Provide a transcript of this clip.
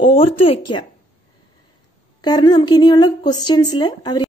ഓർത്ത് വെക്കുക, കാരണം നമുക്ക് ഇനിയുള്ള ക്വസ്റ്റ്യൻസിൽ അവർ.